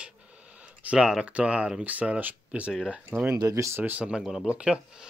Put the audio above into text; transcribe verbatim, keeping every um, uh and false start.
Azt rárakta a három iksz el-es izére. Na mindegy, vissza-vissza megvan a blokkja.